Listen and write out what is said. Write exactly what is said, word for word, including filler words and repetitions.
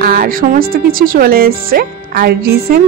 আর সমস্ত কিছু চলে এসছে। আর রিসেন্ট।